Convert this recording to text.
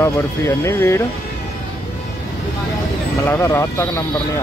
برفی، اینی بھیڑ، مینوں لگدا رات تک نمبر نہیں۔